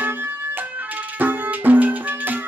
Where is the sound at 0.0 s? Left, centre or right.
Right.